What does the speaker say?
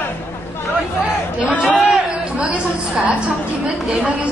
네, 현재 홍팀은 2명의 선수가, 청팀은 4명의.